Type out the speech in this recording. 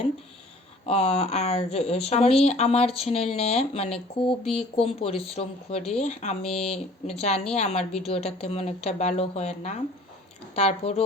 আর আমি আমার চ্যানেল নিয়ে মানে খুবই কম পরিশ্রম করি। আমি জানি আমার ভিডিওটা তেমন একটা ভালো হয় না, তারপরও।